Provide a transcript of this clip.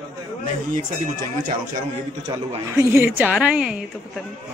नहीं, एक साथ ही घुस जाएंगे ना चारों चारों, ये भी तो चार लोग आए हैं। ये चार आए हैं, ये तो पता नहीं।